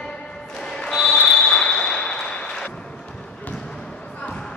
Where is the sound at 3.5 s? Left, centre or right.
Centre.